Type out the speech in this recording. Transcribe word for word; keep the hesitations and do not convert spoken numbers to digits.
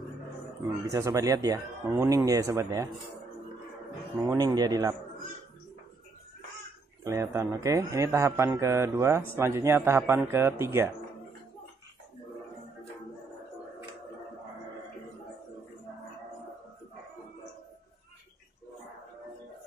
Hmm, bisa sobat lihat ya, menguning dia sobat ya. Menguning dia di lap. Kelihatan, oke. Ini tahapan kedua, selanjutnya tahapan ketiga.